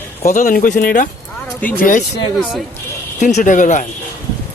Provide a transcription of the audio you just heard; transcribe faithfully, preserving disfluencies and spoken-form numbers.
কত জানি কইছেন এটা? পেঁয়াজ তিনশো টাকা রাখেন।